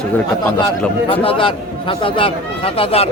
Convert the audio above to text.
একটা পাঙ্গাস নিলাম হচ্ছে। 7,000, 7,000, 7,000।